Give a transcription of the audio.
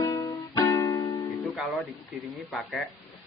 Itu kalau diiringi pakai.